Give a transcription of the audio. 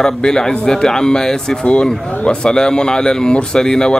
رب العزة عما يصفون وسلام على المرسلين.